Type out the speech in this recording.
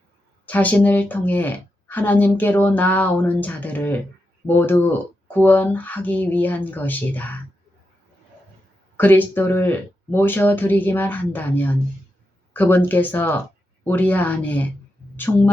자신을 통해 하나님께로 나아오는 자들을 모두 구원하기 위한 것이다. 그리스도를 모셔드리기만 한다면 그분께서 우리 안에 충만